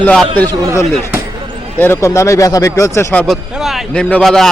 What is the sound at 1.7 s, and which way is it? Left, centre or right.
Speech, left.